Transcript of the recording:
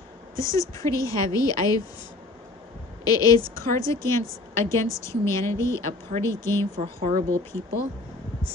This is pretty heavy. It is Cards Against Humanity, a party game for horrible people.